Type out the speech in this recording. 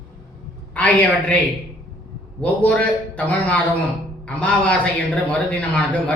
ஆகியவற்றை ஒவ்வொரு தமிழ் மாதமும் அமாவாசை என்று மறுதினமானது.